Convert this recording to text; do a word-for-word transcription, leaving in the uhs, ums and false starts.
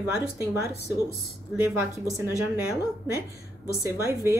Vários, tem vários, se eu levar aqui você na janela, né? Você vai ver.